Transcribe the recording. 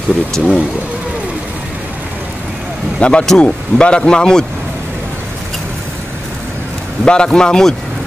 Security mingi. Number 2, Mbarak Mahmud. Mbarak Mahmud.